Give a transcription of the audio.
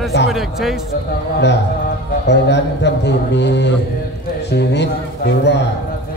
Squid egg taste. นะเพราะฉะนั้นท่านที่มีชีวิตหรือว่า